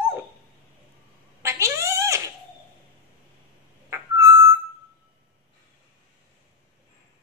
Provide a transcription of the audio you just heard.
มานี่